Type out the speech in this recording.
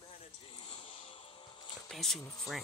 Passing the friend.